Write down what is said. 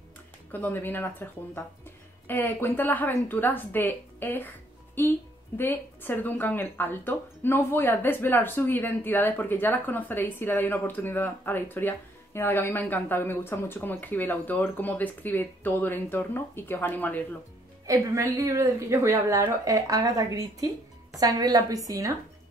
Con donde vienen las tres juntas. Cuenta las aventuras de Egg y de Ser Duncan el Alto. No os voy a desvelar sus identidades porque ya las conoceréis si le dais una oportunidad a la historia. Y nada, que a mí me ha encantado y me gusta mucho cómo escribe el autor, cómo describe todo el entorno y que os animo a leerlo. El primer libro del que yo voy a hablaros es Agatha Christie, Sangre en la piscina.